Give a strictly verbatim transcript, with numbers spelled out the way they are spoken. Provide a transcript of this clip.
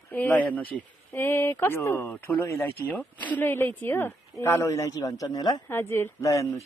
ल हेर्नुहोस्। ए कस्तो ठुलो इलायची हो, ठुलो इलायची हो, कालो इलायची भन्छन् यसलाई। हजुर। ल हेर्नुहोस्।